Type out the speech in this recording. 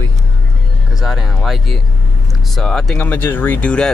because I didn't like it. So I think I'm gonna just redo that.